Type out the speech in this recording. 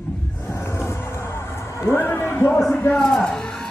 Rimini, Corsica.